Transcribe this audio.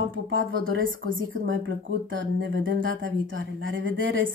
V-am pupat, vă doresc o zi cât mai plăcută, ne vedem data viitoare. La revedere!